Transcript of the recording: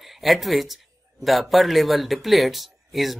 at which the upper level depletes is